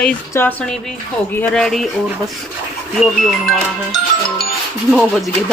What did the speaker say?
इस चाशनी भी होगी है रेडी और बस यो भी होने वाला है। और 9 बज गए।